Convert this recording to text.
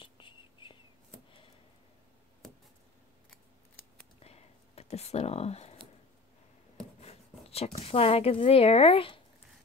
Put this little check flag there.